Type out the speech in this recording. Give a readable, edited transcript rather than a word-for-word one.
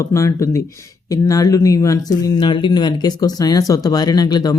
స్వప్న అంటుంది. ఇన్నాళ్ళు నీ మనసు ఇన్నాళ్ళు నిన్ను వెనకేసుకొస్తున్నా, అయినా సొంత భార్య నాకు దొంగ.